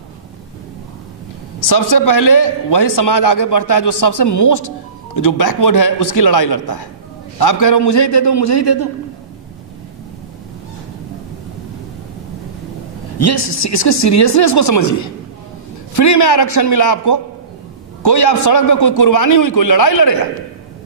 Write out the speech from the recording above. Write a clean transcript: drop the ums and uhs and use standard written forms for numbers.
सबसे पहले वही समाज आगे बढ़ता है जो सबसे मोस्ट जो बैकवर्ड है उसकी लड़ाई लड़ता है। आप कह रहे हो मुझे ही दे दो, मुझे ही दे दो। ये इसके सीरियसनेस को समझिए। फ्री में आरक्षण मिला आपको, कोई आप सड़क पे कोई कुर्बानी हुई, कोई लड़ाई लड़े आप।